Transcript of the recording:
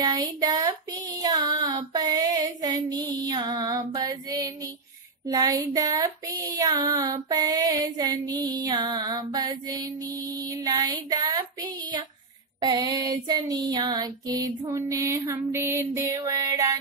लाई the पिया पैजनिया बजनी, लाई द पिया पैजनिया बजनी, लाई द पिया पैजनिया की धुन हमरे देवड़ा।